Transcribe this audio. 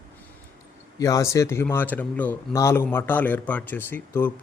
ఈ ఆసేతు హిమాచలంలో 4 మఠాలు ఏర్పాటు చేసి తూర్పు